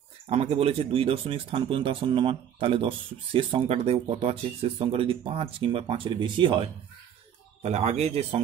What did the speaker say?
আমাকে বলেছে 2 দশমিক স্থান পর্যন্ত আসন্ন মান, তাহলে 10 শেষ সংখ্যাটা দেখব কত আছে। শেষ সংখ্যাটা যদি 5 কিংবা 5-এর বেশি হয়, তাহলে আগে যে